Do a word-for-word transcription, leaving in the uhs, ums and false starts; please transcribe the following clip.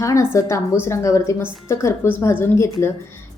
छान असं तांबूस रंगावरती मस्त खरपूस भाजून घेतलं.